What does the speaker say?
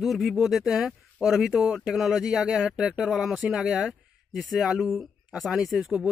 भी बो देते हैं। और अभी तो टेक्नोलॉजी आ गया है, ट्रैक्टर वाला मशीन आ गया है, जिससे आलू आसानी से उसको बो।